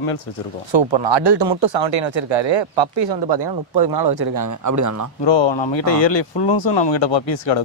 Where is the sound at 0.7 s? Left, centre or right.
Right.